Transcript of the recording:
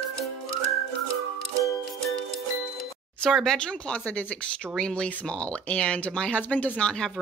So our bedroom closet is extremely small, and my husband does not have